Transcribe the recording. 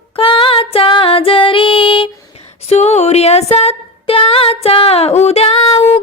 दुःखाचा जरी, सूर्य सत्याचा उद्या.